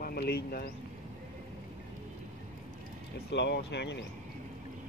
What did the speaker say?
មកលីងដែរស្លឆ្ងាញ់នេះ។